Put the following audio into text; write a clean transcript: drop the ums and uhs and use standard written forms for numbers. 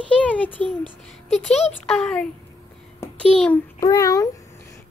Here are the teams. The teams are Team Brown,